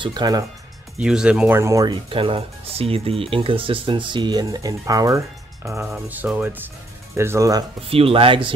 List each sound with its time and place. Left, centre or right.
0.0 s speech: centre
0.9 s speech: centre; by 8.5 s right